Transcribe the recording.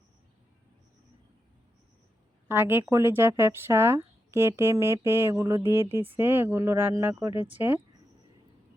আগে কলিজা ফ্যাপসা কেটে মেপে এগুলো দিয়ে দিছে, এগুলো রান্না করেছে।